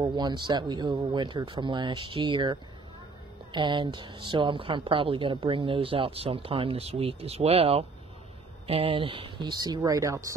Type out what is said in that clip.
Ones that we overwintered from last year. And so I'm probably going to bring those out sometime this week as well. And you see right outside.